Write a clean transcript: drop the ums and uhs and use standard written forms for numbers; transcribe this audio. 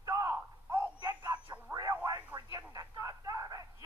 Dog! Oh, that got you real angry, didn't it? God damn it!